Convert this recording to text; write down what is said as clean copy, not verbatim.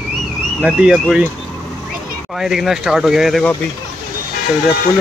नदी है पूरी, पानी दिखना स्टार्ट हो गया है। देखो अभी चल रहा है पुल।